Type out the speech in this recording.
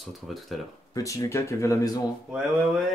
Se retrouve à tout à l'heure. Petit Lucas qui est venu à la maison, hein. Ouais.